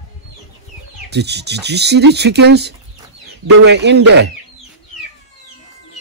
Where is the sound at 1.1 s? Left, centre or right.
Right.